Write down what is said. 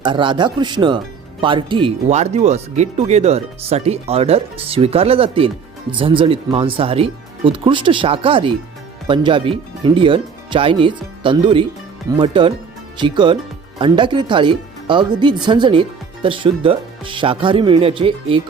Radhakrishna. Party, वाढदिवस, get together साठी order स्वीकारल्या जातील. झणझणीत मांसाहारी, उत्कृष्ट शाकाहारी, Punjabi, Indian, Chinese, tandoori, mutton, chicken, curry थाळी अगदी झणझणीत तर शुद्ध शाकाहारी मिळण्याचे एक.